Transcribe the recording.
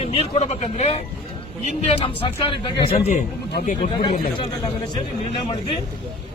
ನೀರು ಕೊಡಬೇಕಂದ್ರೆ ಹಿಂದೆ ನಮ್ಮ ಸರ್ಕಾರ ಇದ್ದಾಗ ವಸಂತಿ, ಓಕೆ, ಕೊಟ್ಬಿಡ್ರಿ. ಸೇರಿ ನಿರ್ಣಯ ಮಾಡಿದ್ವಿ.